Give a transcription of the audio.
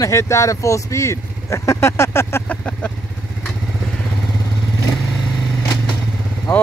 Hit that at full speed.